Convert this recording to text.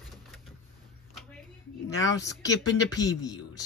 Now skipping the previews.